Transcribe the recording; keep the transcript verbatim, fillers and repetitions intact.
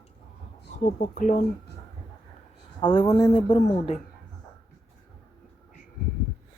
Хлопок льон. Але вони не бермуди.